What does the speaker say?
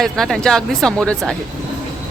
आहेत ना, त्यांच्या अगदी समोरच आहे.